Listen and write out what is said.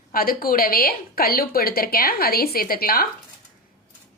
அது கூடவே கல்லுப்பு எடுத்திருக்கேன், அதையும் சேர்த்துக்கலாம்.